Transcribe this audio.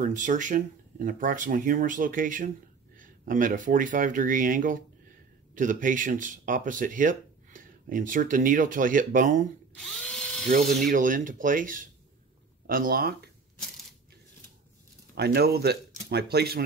For insertion in the proximal humerus location, I'm at a 45-degree angle to the patient's opposite hip. I insert the needle till I hit bone, drill the needle into place, unlock. I know that my placement